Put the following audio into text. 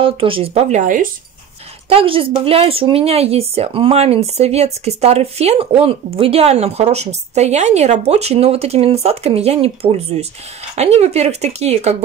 Тоже избавляюсь. Также избавляюсь, у меня есть мамин советский старый фен, он в идеальном хорошем состоянии, рабочий, но вот этими насадками я не пользуюсь. Они, во-первых, такие как бы